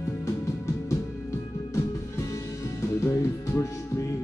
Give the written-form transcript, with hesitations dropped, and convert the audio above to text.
They've pushed me.